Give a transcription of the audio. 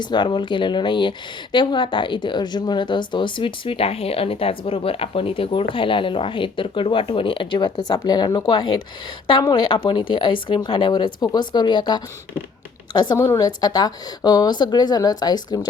Normal केलेलं नाही आहे. तेव्हा आता इथे अर्जुन म्हणत असतो, स्वीट स्वीट आहे आणि त्याचबरोबर आपण इथे गोड खायला आलेलो आहे, तर कडू आठवणी अजिबातच आपल्याला नको आहेत, त्यामुळे आपण इथे आईस्क्रीम खाण्यावरच फोकस करूया का, असं म्हणूनच आता सगळेजणच आईस्क्रीमच्या.